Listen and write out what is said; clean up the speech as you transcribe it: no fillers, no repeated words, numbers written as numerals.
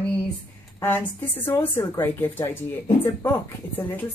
And this is also a great gift idea. It's a book. It's a little